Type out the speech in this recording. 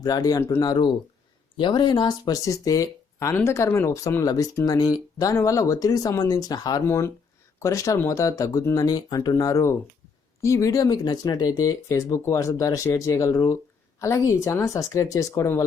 Brady అంటున్నారు. ఎవరైనా స్పర్శిస్తే ఆనందకరమైన ఉపశమనం లభిస్తుందని, దానివల్ల ఒత్తిడికి సంబంధించిన హార్మోన్ కొలెస్ట్రాల్ మోతాదు తగ్గుతుందని అంటున్నారు. ఈ వీడియో మీకు నచ్చినట్టయితే ఫేస్బుక్, వాట్సాప్ ద్వారా షేర్ చేయగలరు. అలాగే ఈ ఛానల్ సబ్స్క్రైబ్ చేసుకోవడం వల్ల.